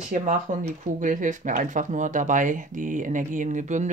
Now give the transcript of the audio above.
Hier machen. Die Kugel hilft mir einfach nur dabei, die Energien gebündelt.